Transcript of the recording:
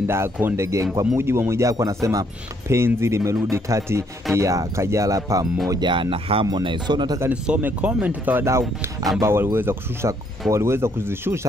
Konde Gang. Kwa mujibu wa Mwijaku anasema penzi limerudi kati ya Kajala pamoja na Harmonize. So nataka nisome comment za wadau ambao waliweza kuzishusha.